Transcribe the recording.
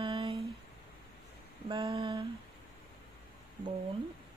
2, 3, 4.